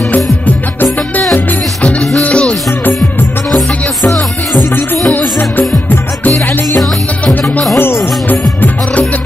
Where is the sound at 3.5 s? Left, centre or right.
Centre.